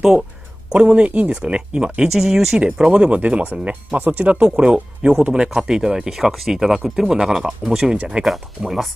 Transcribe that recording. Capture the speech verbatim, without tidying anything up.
と、これもね、いいんですけどね、今エイチジーユーシーでプラモデルも出てますんでね、まあそちらとこれを両方ともね、買っていただいて比較していただくっていうのもなかなか面白いんじゃないかなと思います。